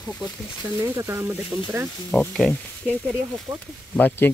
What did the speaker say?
Jocotes también que acabamos de comprar. Ok. ¿Quién quería jocote? Va, ¿quién?